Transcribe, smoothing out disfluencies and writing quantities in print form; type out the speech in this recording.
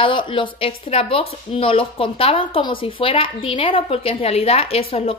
Los extra bucks no los contaban como si fuera dinero, porque en realidad eso es lo